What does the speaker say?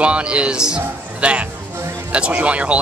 Want is that. That's what you want your whole